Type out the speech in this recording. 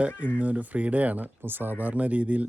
ഇന്നൊരു free day ആണ്. അപ്പോൾ സാധാരണ രീതിയിൽ